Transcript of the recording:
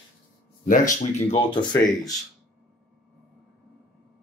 Next, we can go to phase.